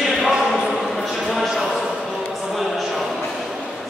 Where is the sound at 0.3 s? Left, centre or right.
Centre.